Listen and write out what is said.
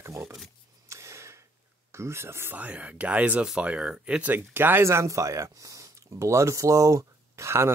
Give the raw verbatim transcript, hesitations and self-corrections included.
Them open. Goose of Fire. Guys of Fire. It's a Guys on Fire. Blood Flow. Connoisseur.